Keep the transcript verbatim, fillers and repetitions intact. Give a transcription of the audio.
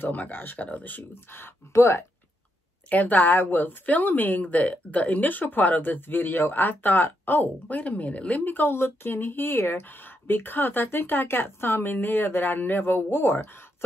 Oh my gosh, got other shoes. But as I was filming the, the initial part of this video, I thought, oh, wait a minute. Let me go look in here because I think I got some in there that I never wore.